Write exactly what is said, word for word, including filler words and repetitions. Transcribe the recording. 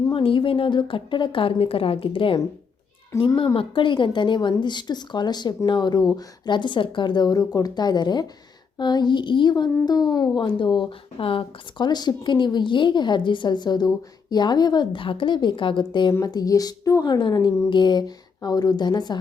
ನಿಮ್ಮ ನೀವೇನಾದರೂ ಕಟ್ಟಡ ಕಾರ್ಮಿಕರಾಗಿದ್ದರೆ ನಿಮ್ಮ ಮಕ್ಕಳಿಗಂತಲೇ ಒಂದಿಷ್ಟು ಸ್ಕಾಲರ್ಶಿಪ್ನ ಅವರು ರಾಜ್ಯ ಸರ್ಕಾರದವರು ಕೊಡ್ತಾ ಇದ್ದಾರೆ. ಈ ಈ ಒಂದು ಒಂದು ಸ್ಕಾಲರ್ಶಿಪ್ಗೆ ನೀವು ಹೇಗೆ ಅರ್ಜಿ ಸಲ್ಲಿಸೋದು, ಯಾವ್ಯಾವ ದಾಖಲೆ ಬೇಕಾಗುತ್ತೆ ಮತ್ತು ಎಷ್ಟು ಹಣನ ನಿಮಗೆ ಅವರು ಧನ ಸಹಾಯ.